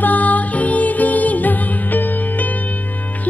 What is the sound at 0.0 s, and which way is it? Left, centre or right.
Music, left.